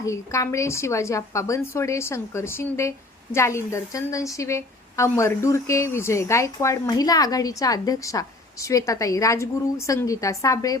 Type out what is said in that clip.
साहिल कांबळे, शिवाजी आप्पा बनसोडे, शंकर शिंदे, जालिंदर चंदनशिवे, अमर डुरके, विजय गायकवाड, महिला आघाडीच्या अध्यक्षा श्वेताताई राजगुरू, संगीता साबळे.